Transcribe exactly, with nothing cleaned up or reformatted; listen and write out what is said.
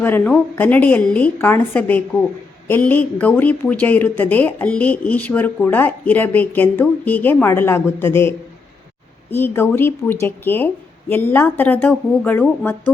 ಈಶ್ವರನು ಕನ್ನಡಿಯಲ್ಲಿ ಕಾಣಿಸಬೇಕು. ಎಲ್ಲಿ ಗೌರಿ ಪೂಜೆ ಇರುತ್ತದೆ ಅಲ್ಲಿ ಈಶ್ವರ ಕೂಡ ಇರಬೇಕೆಂದು ಹೀಗೆ ಮಾಡಲಾಗುತ್ತದೆ. ಈ ಗೌರಿ ಪೂಜೆಗೆ ಎಲ್ಲ ತರದ ಹೂಗಳು ಮತ್ತು.